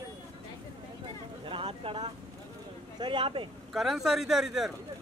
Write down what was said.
जरा हाथ काढा सर यहाँ पे। करण सर इधर इधर।